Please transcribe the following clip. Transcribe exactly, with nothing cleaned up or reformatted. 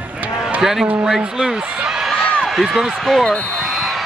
Jennings breaks loose. He's going to score.